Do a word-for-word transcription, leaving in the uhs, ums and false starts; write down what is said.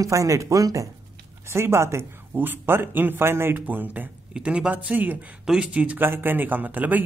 Infinite point है, सही बात है, उस पर इनफाइनाइट पॉइंट है, इतनी बात सही है। तो इस चीज का कहने का मतलब है।